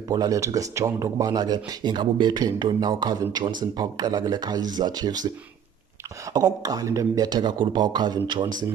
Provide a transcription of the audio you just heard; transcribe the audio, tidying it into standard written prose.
Ibhola lethu ke sijonge into yokubana ke ingaba ubethwe yintoni na uCavin Johnson phaa kwiqela ke leKaizer Chiefs. Okokuqala, into embethe kakhulu phaa uCavin Johnson.